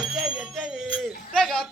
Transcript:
Devi, Devi.